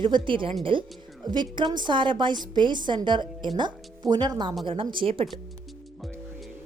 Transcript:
1972-ൽ Vikram Sarabhai space centre എന്ന് പുനർനാമകരണം ചെയ്യപ്പെട്ടു.